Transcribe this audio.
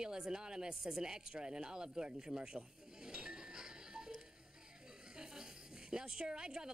Feel as anonymous as an extra in an Olive Garden commercial. Now, sure, I drive a